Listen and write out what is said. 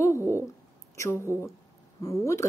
Кого, чого, мудро.